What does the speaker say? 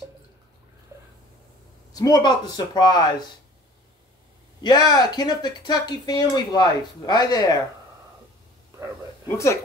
It's more about the surprise. Yeah, Kenneth the Kentucky Family Life. Hi there. Perfect. Looks like